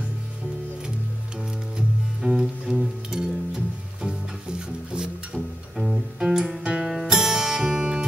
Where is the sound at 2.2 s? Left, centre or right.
Centre.